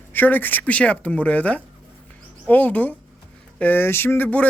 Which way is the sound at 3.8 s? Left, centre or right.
Left.